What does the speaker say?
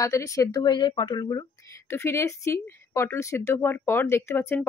তাড়াতাড়ি সেদ্ধ হয়ে যায় পটলগুলো। তো ফিরে এসেছি পটল সেদ্ধ হওয়ার পর। দেখতে পাচ্ছেন।